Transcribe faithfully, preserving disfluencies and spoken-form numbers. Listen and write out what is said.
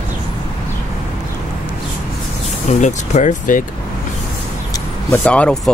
It looks perfect, but the autofocus.